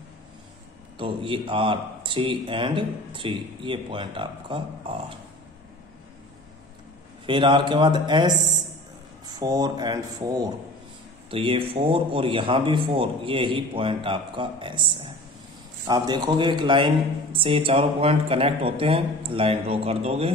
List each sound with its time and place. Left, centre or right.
0.9 s speech: right
7.2 s speech: right